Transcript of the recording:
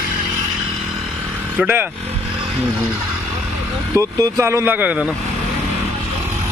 छोट्या, तो तो चालून दाखवा एकदा ना.